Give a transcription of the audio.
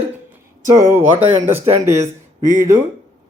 So what I understand is వీడు.